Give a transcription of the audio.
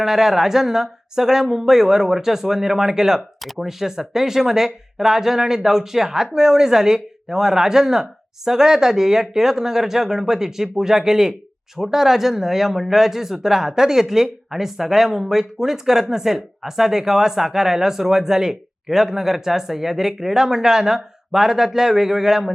करणाऱ्या राजननं सगळ्या मुंबईवर वर्चस्व निर्माण केलं. 1987 मध्ये राजन आणि दाऊदची हातमिळवणी झाली तेव्हा राजननं सगळ्यात आधी या टिळकनगरच्या गणपतीची पूजा केली. छोटा राजननं या मंडळाची सूत्र हातात घेतली आणि सगळ्या मुंबईत कुणीच करत नसेल असा देखावा साकारायला सुरुवात झाली. टिळकनगरच्या सह्याद्री क्रीडा मंडळानं भारतातल्या वेगवेगळ्या